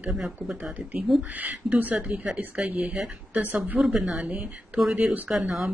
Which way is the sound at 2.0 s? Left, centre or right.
Centre.